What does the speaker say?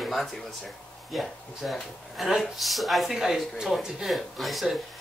Monty was there. Yeah, exactly. And I think I talked to him. I said,